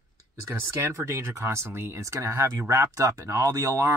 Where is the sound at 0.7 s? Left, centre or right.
Right.